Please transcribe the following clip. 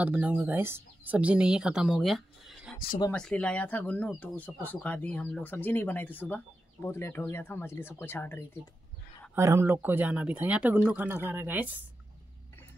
बनाऊंगा गाइस, सब्जी नहीं है, ख़त्म हो गया। सुबह मछली लाया था गुन्नू, तो सबको सुखा दी हम लोग। सब्जी नहीं बनाई थी सुबह, बहुत लेट हो गया था, मछली सबको छाट रही थी तो, और हम लोग को जाना भी था। यहाँ पे गुन्नू खाना खा रहा है गाइस।